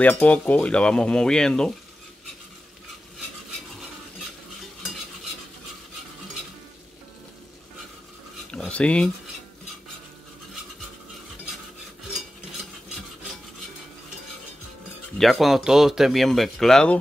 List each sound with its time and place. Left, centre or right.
0.0 s speech: centre
8.5 s a sound: centre
15.1 s speech: centre